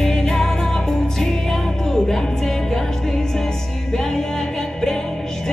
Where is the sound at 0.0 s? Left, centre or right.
Centre.